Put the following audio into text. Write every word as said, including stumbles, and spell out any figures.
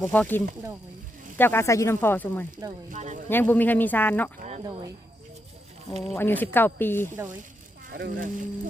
บ่พอกิน โดย เจ้าก็อาศัยอยู่นำพ่อซุมื้อ โดย ยังบ่มีใครมีซานเนาะ โดย โอ้อายุสิบเก้าปี โดย อืม.